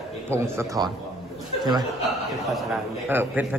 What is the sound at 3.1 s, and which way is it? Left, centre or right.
Speech, centre.